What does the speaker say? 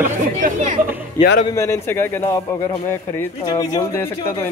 यार अभी मैंने इनसे कहा कि ना आप अगर हमें खरीद मोल दे सकते हो तो।